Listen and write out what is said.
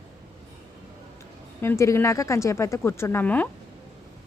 మేము తిరిగినాక కొంచెంసేపు అయితే కూర్చున్నాము.